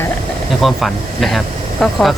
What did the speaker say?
ในความฝันนะครับ ก็ขอ